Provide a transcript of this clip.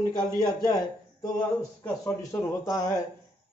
निकाल लिया जाए तो उसका सॉल्यूशन होता है।